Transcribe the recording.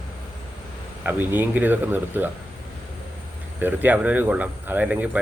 അപ്പോൾ ഇനിയെങ്കിലും ഇതൊക്കെ നിർത്തുക. നിർത്തി അവനൊരു കൊള്ളാം. അതല്ലെങ്കിൽ.